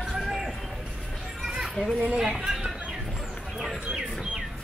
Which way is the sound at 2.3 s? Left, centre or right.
Centre.